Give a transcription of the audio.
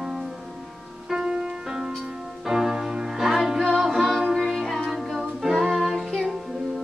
I'd go hungry, I'd go black and blue.